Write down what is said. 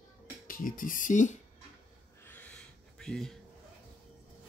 Qui est ici. Puis.